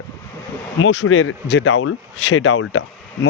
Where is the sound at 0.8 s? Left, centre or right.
Left.